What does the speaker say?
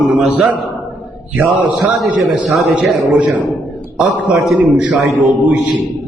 Anlamazlar. Ya sadece ve sadece Erol Hocam, AK Parti'nin müşahidi olduğu için.